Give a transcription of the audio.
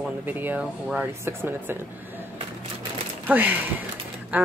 On the video, we're already 6 minutes in. Okay.